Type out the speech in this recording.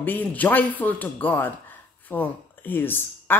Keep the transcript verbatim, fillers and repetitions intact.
Being joyful to God for his